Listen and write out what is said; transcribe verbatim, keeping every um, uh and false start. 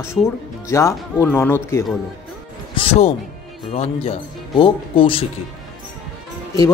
ভাসুর, জা ও ননদকে হল? সোম, রঞ্জা ও কৌশিকী।